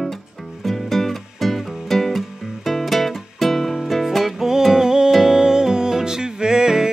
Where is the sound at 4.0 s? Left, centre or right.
Centre.